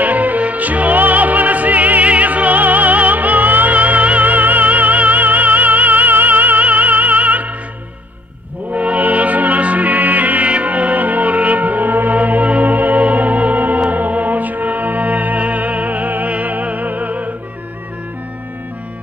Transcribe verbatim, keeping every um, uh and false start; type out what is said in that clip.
Qofën si.